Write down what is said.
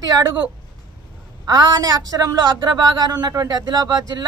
అడుగు ఆ అనే అక్షరంలో అగ్రభాగాన ఉన్నటువంటి ఆదిలాబాద్ జిల్లా.